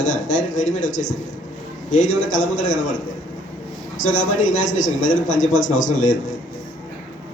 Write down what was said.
కదా, direct readymade వచ్చేసింది. ఏది ఉన్న కళ్ళ ముందర కనబడుతుంది. సో కాబట్టి ఇమాజినేషన్, మెదడుకు పని చెప్పాల్సిన అవసరం లేదు.